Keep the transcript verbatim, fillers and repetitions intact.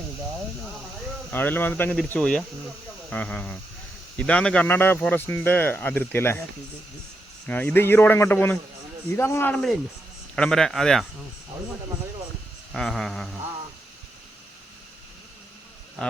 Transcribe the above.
അവിടെ വന്നിട്ട് അങ്ങ് തിരിച്ചു പോയാ. ആ ഹാ ഹാ ഇതാണ് കർണാടക ഫോറസ്റ്റിന്റെ അതിർത്തി അല്ലേ? ആ, ഇത് ഈ റോഡ് എങ്ങോട്ട് പോകുന്നു? ഇതങ്ങ് ആടമ്പരയില്ലേ? അവിടം വരെ അതെയാ? ആ ഹാ ഹാ ഹാ.